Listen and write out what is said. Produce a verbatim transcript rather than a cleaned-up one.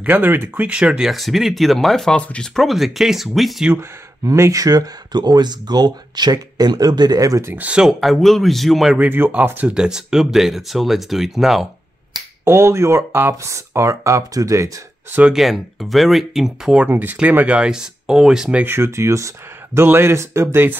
Gallery, the Quick Share, the accessibility, the My Files, which is probably the case with you, make sure to always go check and update everything. So I will resume my review after that's updated. So let's do it now. All your apps are up to date. So again, very important disclaimer, guys, always make sure to use the latest updates.